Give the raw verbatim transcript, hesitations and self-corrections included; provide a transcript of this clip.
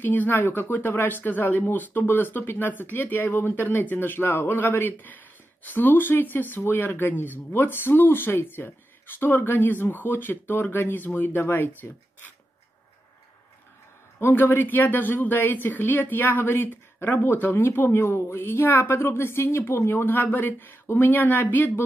Не знаю, какой-то врач сказал, ему сто, было сто пятнадцать лет, я его в интернете нашла. Он говорит, слушайте свой организм. Вот слушайте, что организм хочет, то организму и давайте. Он говорит, я дожил до этих лет, я, говорит, работал, не помню, я подробностей не помню. Он говорит, у меня на обед был